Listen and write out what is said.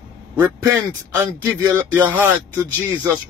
Repent and give your heart to Jesus.